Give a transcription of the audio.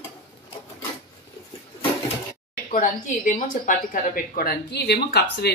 పెట్టుకోవడానికి, ఇవేమో చపాతీ కర్ర పెట్టుకోవడానికి, ఇవేమో కప్స్.